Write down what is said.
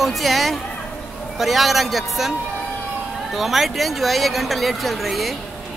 पहुँचे हैं प्रयागराज जंक्शन। तो हमारी ट्रेन जो है 1 घंटा लेट चल रही है।